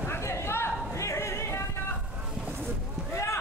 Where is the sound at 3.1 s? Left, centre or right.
Left.